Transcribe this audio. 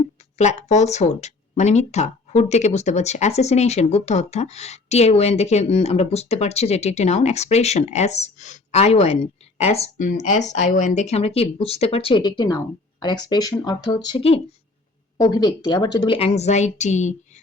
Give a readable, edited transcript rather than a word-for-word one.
Falsehood মানে মিথ্যা, hood দেখে বুঝতে পারছি। অ্যাসাসিনেশন গুপ্ত হত্যা, TION দেখে আমরা বুঝতে পারছি যে এটি একটি noun. Expression SION, SION দেখে আমরা কি বুঝতে পারছি এটি একটি নাউন। আর এক্সপ্রেশন অর্থ হচ্ছে কি অভিব্যক্তি। আবার যদি বলি অ্যাংজাইটি,